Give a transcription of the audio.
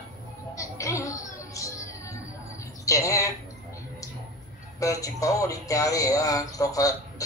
Ces kawg tsis paub ua li cas li, rau qhov.